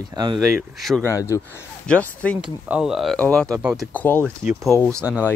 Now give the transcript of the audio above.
And they sure gonna do. Just think a lot about the quality you post and like.